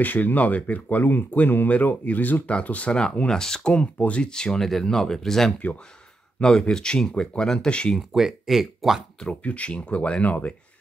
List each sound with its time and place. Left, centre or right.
0.0 s speech: left
2.9 s speech: centre
3.7 s speech: left
7.9 s speech: centre
9.3 s speech: left